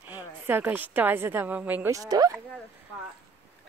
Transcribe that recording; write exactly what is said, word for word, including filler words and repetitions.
Sua gostosa da mamãe gostou?